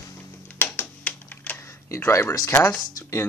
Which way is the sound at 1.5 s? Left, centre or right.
Left.